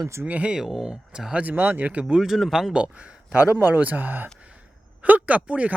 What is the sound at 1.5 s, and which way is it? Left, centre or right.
Speech, right.